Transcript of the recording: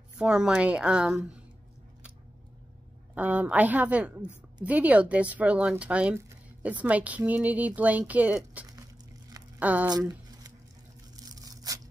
For my, I haven't videoed this for a long time. It's my community blanket.